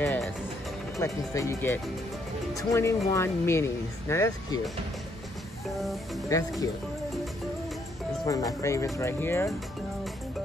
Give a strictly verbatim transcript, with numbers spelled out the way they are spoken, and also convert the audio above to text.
Yes. Look like you say you get twenty-one minis. Now that's cute. That's cute. This is one of my favorites right here.